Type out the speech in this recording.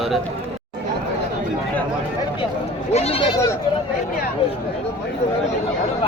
அவரு.